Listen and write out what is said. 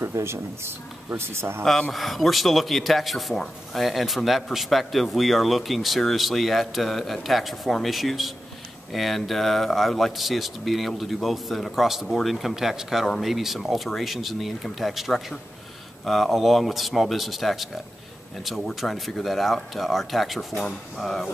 Provisions versus the House? We're still looking at tax reform, and from that perspective, we are looking seriously at tax reform issues. And I would like to see us being able to do both an across-the-board income tax cut or maybe some alterations in the income tax structure, along with the small business tax cut. And so we're trying to figure that out. Our tax reform